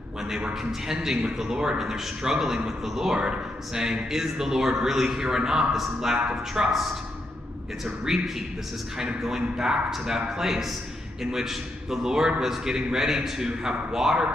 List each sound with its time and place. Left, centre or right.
0.5 s a man's voice: centre
7.8 s a man's voice: centre